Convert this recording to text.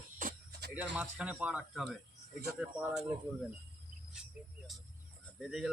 এটার মাঝখানে পা রাখতে হবে, এটাতে পা রাখলে চলবে না, বেঁধে গেলে।